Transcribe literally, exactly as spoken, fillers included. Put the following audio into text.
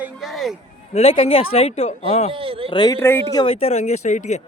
ನಡಕ್ಕೆ ಹಂಗೆ ಸ್ಟ್ರೈಟು. ಹಾಂ, ರೈಟ್ ರೈಟ್ಗೆ ಹೋಯ್ತಾರ ಹಂಗೆ ಸ್ಟ್ರೈಟ್ಗೆ.